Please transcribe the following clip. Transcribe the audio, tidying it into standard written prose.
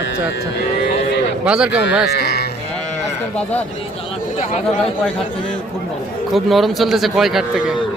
আচ্ছা আচ্ছা, বাজার কেমন ভাই আজকে? আজকের বাজার ভাই কয়েক হাট থেকে খুব নরম। খুব নরম চলতেছে কয়েক হাট থেকে।